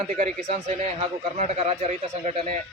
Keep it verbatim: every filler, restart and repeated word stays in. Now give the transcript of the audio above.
ಕ್ರಾಂತಿಕಾರಿ ಕಿಸಾನ್ ಸೇನೆ ಹಾಗೂ ಕರ್ನಾಟಕ ರಾಜ್ಯ ರೈತ ಸಂಘಟನೆ.